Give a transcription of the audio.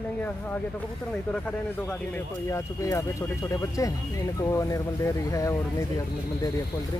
लेंगे आगे तो कबूतर, नहीं तो रखा रहने दो गाड़ी में। देखो ये आ चुके हैं यहाँ पे छोटे छोटे बच्चे, इनको निर्मल दे रही है और निधि और निर्मल दे रही है कोल्ड ड्रिंक।